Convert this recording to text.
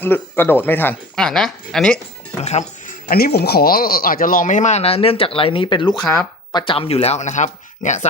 กระโดดไม่ทันนะ อันนี้นะครับ อันนี้ผมขออาจจะลองไม่มากนะ เนื่องจากรายนี้เป็นลูกค้าประจำอยู่แล้วนะครับ เนี่ย